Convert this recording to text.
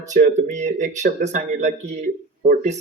तुम्ही एक शब्द सांगितला की 40.